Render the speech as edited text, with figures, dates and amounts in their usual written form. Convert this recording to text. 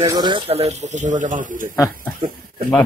করে তাহলে বসে।